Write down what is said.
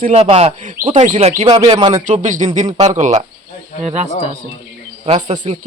ছিলা বা কোথায় ছিলা, কিভাবে মানে 24 দিন দিন পার করলা? রাস্তা আছে। রাস্তা ছিল।